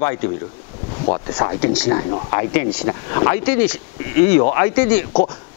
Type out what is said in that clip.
ばいてみる。こうやってさ、相手にしないの。相手にしない。相手にし、いいよ。相手にこう。